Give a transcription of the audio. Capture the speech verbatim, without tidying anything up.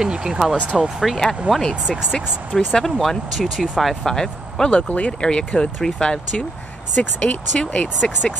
You can call us toll free at one eight six six, three seven one, two two five five or locally at area code three five two, six eight two, eight six six.